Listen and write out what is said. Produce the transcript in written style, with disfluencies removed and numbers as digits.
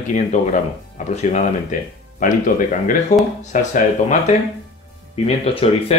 500 gramos aproximadamente, palitos de cangrejo, salsa de tomate, pimiento choricero.